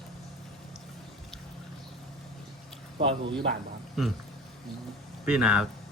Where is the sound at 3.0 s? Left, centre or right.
Centre.